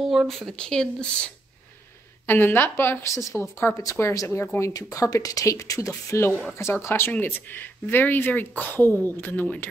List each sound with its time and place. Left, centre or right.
0.0 s speech: centre
2.2 s a woman's voice: left